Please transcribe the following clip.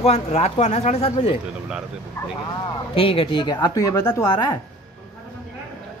रात को आना है 7:30 बजे। तो बुला रहे थे, ठीक है ठीक है। अब तू ये बता, तू आ रहा है?